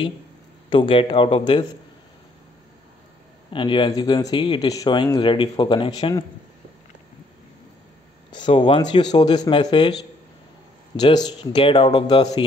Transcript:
To get out of this, and as you can see, it is showing ready for connection. So once you saw this message, just get out of the